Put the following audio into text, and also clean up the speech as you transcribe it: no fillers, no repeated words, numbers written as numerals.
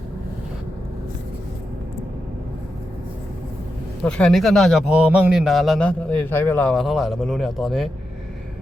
ก็แค่นี้ก็น่าจะพอมั่งนี่นานแล้วนะนี่ใช้เวลามาเท่าไหร่แล้วไม่รู้เนี่ยตอนนี้